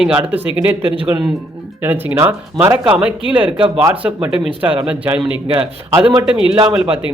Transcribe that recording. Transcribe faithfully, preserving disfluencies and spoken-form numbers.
நீங்கள் அடுத்த செகண்டே தெரிஞ்சுக்கணும்னு நினச்சிங்கன்னா மறக்காம கீழே இருக்க வாட்ஸ்அப் மற்றும் இன்ஸ்டாகிராமில் ஜாயின் பண்ணிக்கோங்க. அது மட்டும் இல்லாமல் பார்த்தீங்கன்னா.